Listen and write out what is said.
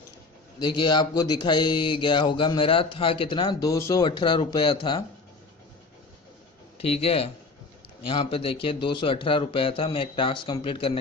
देखिए आपको दिखाई गया होगा मेरा था कितना, 218 रुपया था, ठीक है। यहाँ पे देखिए 218 रुपया था। मैं एक टास्क कंप्लीट करने।